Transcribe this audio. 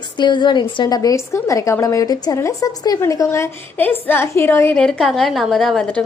Exclusive and instant அப்டேட்ஸ்க்கு மறக்காம நம்ம YouTube சேனலை சப்ஸ்கிரைப் பண்ணிக்கோங்க. எஸ், ஹீரோயின் இருக்காங்க. நாம தான் வந்துட்டு.